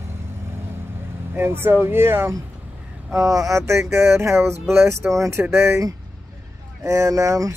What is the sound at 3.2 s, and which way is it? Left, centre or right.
Speech, right.